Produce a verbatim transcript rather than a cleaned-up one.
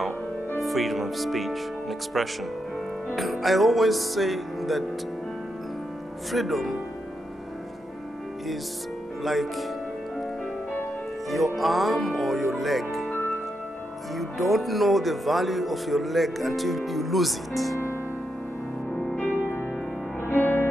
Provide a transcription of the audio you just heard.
Freedom of speech and expression. I always say that freedom is like your arm or your leg. You don't know the value of your leg until you lose it.